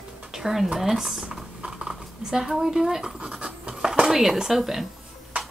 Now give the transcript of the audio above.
Turn this. Is that how we do it? How do we get this open?